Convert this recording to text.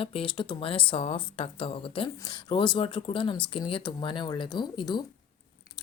Paste ತುಂಬಾ soft ಆಗ್ತಾ ಹೋಗುತ್ತೆ. ರೋಸ್ ವಾಟ್ರ್ ಕೂಡ ನಮ್ಮ ಸ್ಕಿನ್ಗೆ ತುಂಬಾ ಒಳ್ಳೆಯದು ಇದು.